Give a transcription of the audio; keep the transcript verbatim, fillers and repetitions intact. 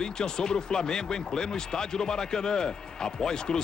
Corinthians sobre o Flamengo em pleno estádio do Maracanã. Após cruzamento.